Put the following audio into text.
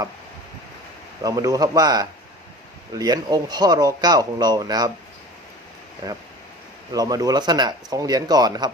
เรามาดูครับว่า เหรียญองค์พ่อรอเก้าของเรานะครับ เรามาดูลักษณะของเหรียญก่อนนะครับ